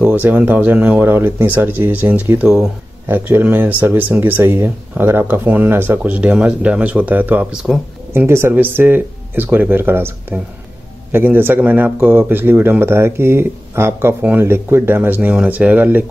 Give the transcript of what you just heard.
तो 7000 में ओवरऑल इतनी सारी चीज़ें चेंज की, तो एक्चुअल में सर्विस इनकी सही है। अगर आपका फ़ोन ऐसा कुछ डैमेज होता है तो आप इसको इनकी सर्विस से इसको रिपेयर करा सकते हैं। लेकिन जैसा कि मैंने आपको पिछली वीडियो में बताया कि आपका phone liquid damage नहीं होना चाहिए। अगर